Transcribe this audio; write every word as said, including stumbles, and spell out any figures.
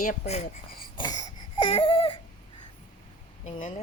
อย่าเปิด อย่างนั้น